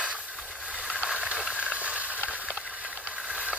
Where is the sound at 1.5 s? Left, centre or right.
Right.